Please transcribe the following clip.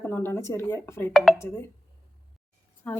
അതുകൊണ്ടാണ് ചെറിയ fry pan വെച്ചത്.